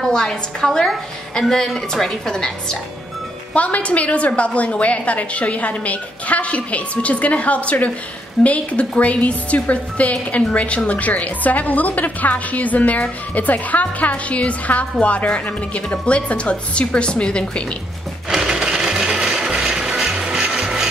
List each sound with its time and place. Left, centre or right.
0.0 s a woman's voice: centre
3.5 s a woman's voice: left
18.3 s a sound: centre